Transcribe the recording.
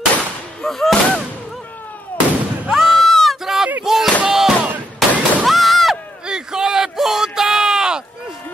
¡Tramputo! ¡Hijo de puta!